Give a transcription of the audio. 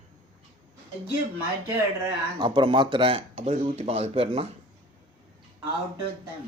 அப்புறம் மாத்திரை, அப்புறம் இது ஊற்றிப்பாங்க. அது பேர் என்ன?